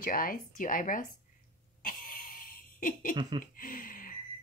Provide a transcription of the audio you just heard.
Your eyes? Do your eyebrows?